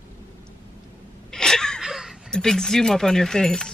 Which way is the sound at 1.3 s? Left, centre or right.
Left.